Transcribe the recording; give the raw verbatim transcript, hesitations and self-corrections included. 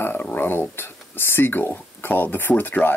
Uh, Ronald Siegel called The Fourth Drive.